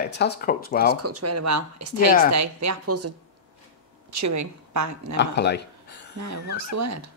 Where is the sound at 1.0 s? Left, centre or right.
Right.